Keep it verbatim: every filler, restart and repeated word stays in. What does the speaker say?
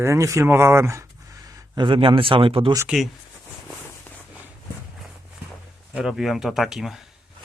Nie filmowałem wymiany samej poduszki. Robiłem to takim.